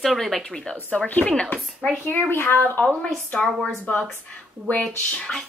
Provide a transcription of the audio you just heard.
Still really like to read those, so we're keeping those. Right here we have all of my Star Wars books, which I